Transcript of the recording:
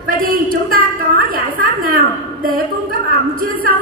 Vậy thì chúng ta có giải pháp nào để cung cấp ẩm chuyên sâu?